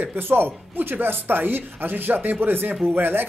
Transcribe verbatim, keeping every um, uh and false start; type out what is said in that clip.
Pessoal, o multiverso tá aí, a gente já tem, por exemplo, o Electro.